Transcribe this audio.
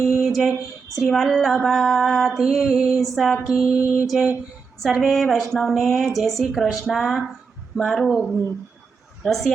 જય, શ્રી વલ્લભાધીશ કી જય. સર્વે વૈષ્ણવને જય શ્રી કૃષ્ણ. મારું રસિયા.